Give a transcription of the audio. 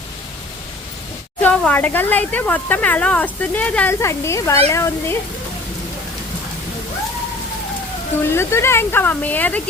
So వడగళ్ళు అయితే మొత్తం ఎలా వస్తున్నాయో తెలుసండి, భలే ఉంది. తుల్లుతూనే ఇంకా మా మీదకి.